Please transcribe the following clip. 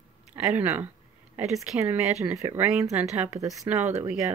I don't know. I just can't imagine if it rains on top of the snow that we got.